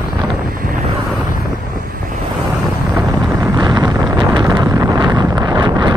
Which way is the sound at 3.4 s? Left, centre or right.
Centre.